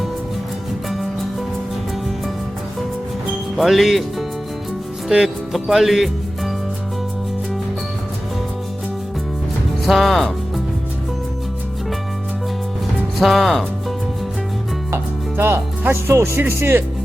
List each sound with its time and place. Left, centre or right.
3.5 s speech: centre
5.5 s music: centre
9.8 s speech: centre
13.1 s speech: centre
14.9 s music: right
15.9 s speech: right